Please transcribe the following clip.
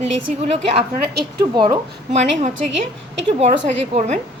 লেচিগুলোকে আপনারা একটু বড়, মানে হচ্ছে গিয়ে একটু বড় সাইজে করবেন।